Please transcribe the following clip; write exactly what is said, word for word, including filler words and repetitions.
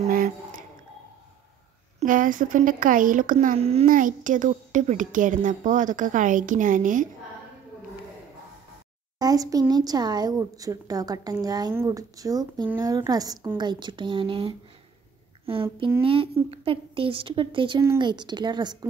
Guys, ഇപ്പം എന്റെ കയ്യിലൊക്കെ നന്നായിട്ട് അത് ഒട്ടി പിടിക്കായിരുന്നു. അപ്പോൾ അതൊക്കെ കഴുകി ഞാൻ. ഗൈസ്, പിന്നെ ചായ കുടിച്ചു കേട്ടോ, കട്ടൻ ചായയും കുടിച്ചു. പിന്നെ ഒരു റസ്ക്കും കഴിച്ചിട്ട് ഞാൻ. പിന്നെ എനിക്ക് പ്രത്യേകിച്ചിട്ട് പ്രത്യേകിച്ചൊന്നും കഴിച്ചിട്ടില്ല, റസ്ക്കും.